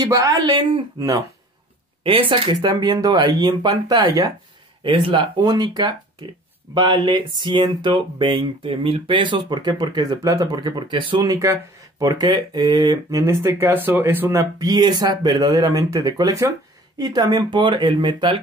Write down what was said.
Valen, no. Esa que están viendo ahí en pantalla es la única que vale 120,000 pesos. ¿Por qué? Porque es de plata. ¿Por qué? Porque es única. Porque en este caso es una pieza verdaderamente de colección. Y también por el metal.